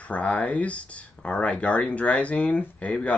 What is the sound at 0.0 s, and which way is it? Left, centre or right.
Speech, left.